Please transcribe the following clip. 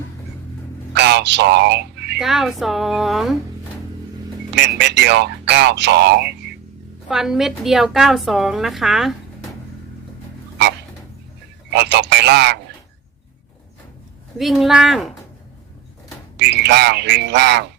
92 92 เน้นเม็ดเดียว 92 ฟันเม็ดเดียว 92 นะคะ ครับ เราต่อไปล่าง วิ่งล่าง วิ่งล่างวิ่งล่าง